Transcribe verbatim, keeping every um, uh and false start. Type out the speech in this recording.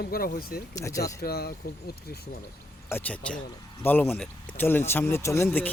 করা হয়েছে, কিন্তু আচ্ছা, যাত্রা খুব উৎকৃষ্ট মানের। আচ্ছা আচ্ছা, ভালো মানের। চলেন সামনে চলেন দেখি।